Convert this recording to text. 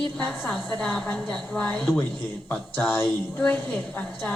ที่พระศาสดาบัญญัติไว้ ด้วยเหตุปัจจัย ด้วยเหตุปัจจัย